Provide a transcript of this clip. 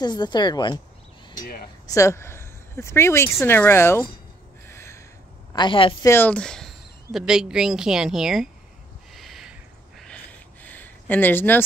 This is the third one. Yeah. So 3 weeks in a row, I have filled the big green can here. And there's no